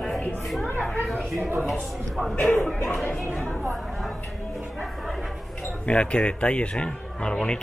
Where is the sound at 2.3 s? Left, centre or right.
Left.